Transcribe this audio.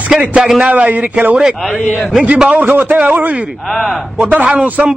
Askari taagnaa baa yidhi kala wareeg. Ninkii baabuurka watay baa wuxuu yidhi war dad xanuunsan.